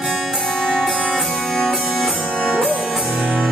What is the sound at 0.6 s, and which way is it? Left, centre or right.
Music, centre.